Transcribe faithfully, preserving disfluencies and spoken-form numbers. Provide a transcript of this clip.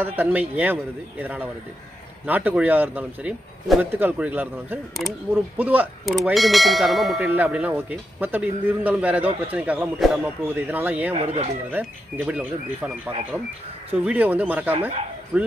தன்மை ஏன் வருது, எதனால் வருது? நாட்டுக்கோழியாக இருந்தாலும் சரி, இல்லை வெத்துக்கால் கோழிகளாக இருந்தாலும் சரி, என் ஒரு பொதுவாக ஒரு வயது மூப்பின் காரணமாக முட்டை இல்லை அப்படின்னா ஓகே, மற்றபடி இந்த இருந்தாலும் வேறு ஏதோ பிரச்சனைக்காகலாம் முட்டையிடாமல் போகுது, இதனால ஏன் வருது அப்படிங்கிறத இந்த வீடியோவில் வந்து ப்ரீஃபாக நம்ம பார்க்க போகிறோம். ஸோ வீடியோ வந்து மறக்காமல்.